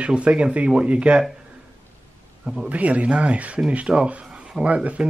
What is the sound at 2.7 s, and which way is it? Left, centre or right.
Speech, right.